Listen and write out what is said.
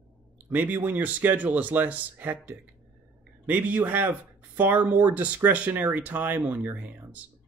Maybe when your schedule is less hectic. Maybe you have far more discretionary time on your hands.